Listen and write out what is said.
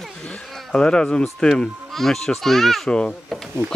Але разом з тим ми щасливі, що